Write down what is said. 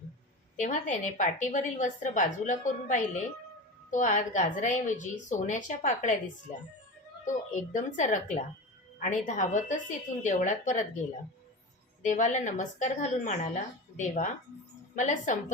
तेव्हा त्याने पाटीवरील वस्त्र बाजूला करून पाहिले, तो आत गाजराऐवजी सोन्याच्या पाकळ्या दिसल्या. तो एकदम चरकला आणि धावतच तिथून देवळात परत गेला. देवाला नमस्कार घालून म्हणाला, देवा, मला संपत्ती.